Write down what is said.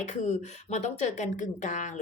คือมันต้องเจอกันกึ่งกลาง